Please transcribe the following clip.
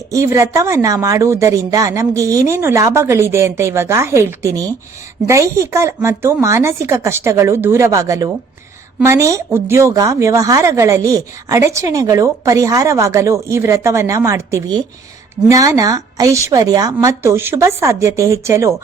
ಈ ವ್ರತವನ್ನ ಮಾಡುವುದರಿಂದ ನಮಗೆ ಏನೇನು ಲಾಭಗಳಿದೆ ಅಂತ ಇವಾಗ ಹೇಳ್ತೀನಿ. ದೈಹಿಕ ಮತ್ತು ಮಾನಸಿಕ ಕಷ್ಟಗಳು ದೂರವಾಗಲು, ಮನೆ, ಉದ್ಯೋಗ, ವ್ಯವಹಾರಗಳಲ್ಲಿ ಅಡಚಣೆಗಳು ಪರಿಹಾರವಾಗಲು ಈ ವ್ರತವನ್ನ ಮಾಡ್ತೀವಿ. ಜ್ಞಾನ, ಐಶ್ವರ್ಯ ಮತ್ತು ಶುಭ ಸಾಧ್ಯತೆ ಹೆಚ್ಚಲು.